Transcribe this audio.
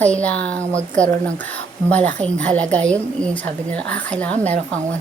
Kailangan magkaroon ng malaking halaga. Yung sabi nila, kailangan meron kang